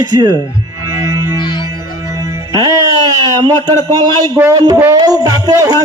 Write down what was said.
হ্যাঁ, মটর কলাই গোল গোল দাঁতে।